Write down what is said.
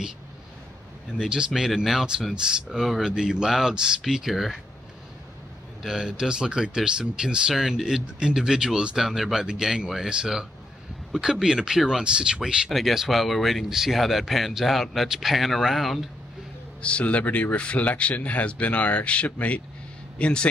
And they just made announcements over the loudspeaker. And it does look like there's some concerned individuals down there by the gangway, so we could be in a pier run situation. And I guess while we're waiting to see how that pans out, let's pan around. Celebrity Reflection has been our shipmate in St.